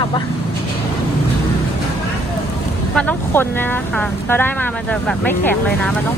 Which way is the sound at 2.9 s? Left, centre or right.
Centre.